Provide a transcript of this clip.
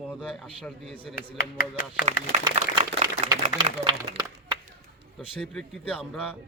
মহোদয় আশ্বাস দিয়েছেন, এসিল্যান্ড মহোদয় আশ্বাস দিয়েছেন, এটা করা হবে। তো সেই প্রেক্ষিতে আমরা